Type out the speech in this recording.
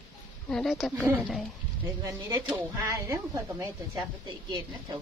แล้วได้จับเกินอะไร มันมีได้โทรหาแล้วค่อยกับแม่ตัวชับไปตีเกตนะโทร